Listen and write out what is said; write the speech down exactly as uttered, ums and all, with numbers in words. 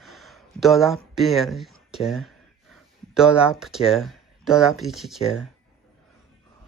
Dolap bir K, Dolap K, Dolap iki K.